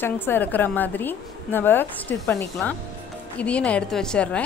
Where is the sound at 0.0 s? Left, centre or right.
Centre.